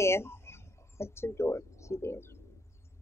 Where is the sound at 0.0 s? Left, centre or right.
Left.